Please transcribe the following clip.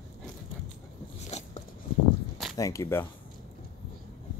Thank you, Belle.